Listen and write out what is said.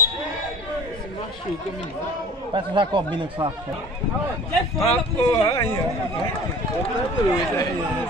Se machuca, menino. Parece o Jacobina que safado. Ah, porra, aí, ó.